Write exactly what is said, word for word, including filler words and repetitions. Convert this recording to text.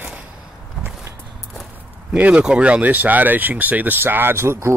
Yeah, look over here on this side. As you can see, the sides look great.